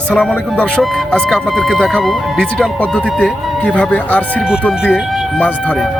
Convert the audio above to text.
আসসালামু আলাইকুম দর্শক, আজকে আপনাদেরকে দেখাবো ডিজিটাল পদ্ধতিতে কিভাবে আরসির বোতল দিয়ে মাছ ধরে।